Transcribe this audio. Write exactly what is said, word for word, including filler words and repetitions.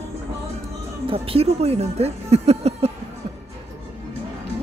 다 피로 보이는데?